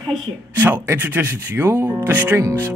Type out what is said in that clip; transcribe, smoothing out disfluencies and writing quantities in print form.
So, introducing to you the strings.